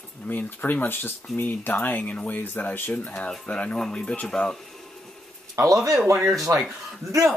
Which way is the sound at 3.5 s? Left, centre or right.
Left.